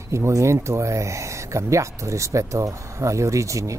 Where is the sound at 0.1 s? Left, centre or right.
Right.